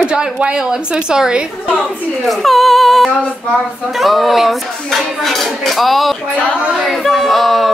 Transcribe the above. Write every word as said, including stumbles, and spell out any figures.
A giant whale, I'm so sorry. Oh. Oh. Oh. Oh.